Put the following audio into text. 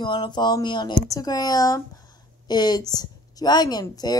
You want to follow me on Instagram? It's Dragon Fairy.